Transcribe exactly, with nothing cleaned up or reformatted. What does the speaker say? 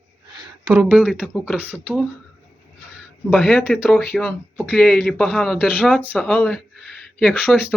Поробили таку красоту. Багети трохи он, поклеїли, погано держаться, але як щось, то.